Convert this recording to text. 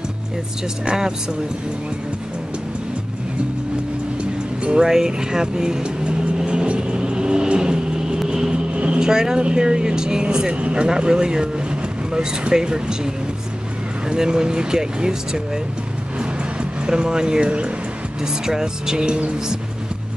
It's just absolutely wonderful. Bright, happy. Try it on a pair of your jeans that are not really your most favorite jeans. And then when you get used to it, put them on your distressed jeans.